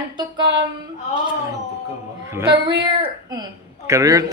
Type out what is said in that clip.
To come. Career. Career.